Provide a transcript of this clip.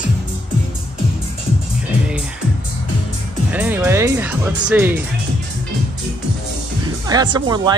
Okay. And anyway, let's see. I got some more light.